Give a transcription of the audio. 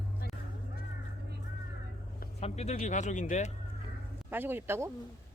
산비둘기 가족인데. 마시고 싶다고?